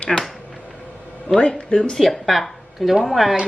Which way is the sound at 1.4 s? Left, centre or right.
Left.